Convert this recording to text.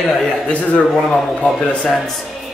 Yeah, this is one of our more popular scents.